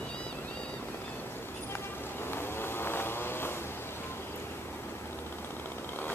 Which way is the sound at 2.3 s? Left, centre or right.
Left.